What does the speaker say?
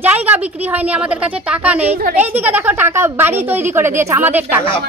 জায়গা বিক্রি হয়নি, আমাদের কাছে টাকা নেই। এইদিকে দেখো টাকা বাড়ি তৈরি করে দিয়েছে আমাদের টাকা।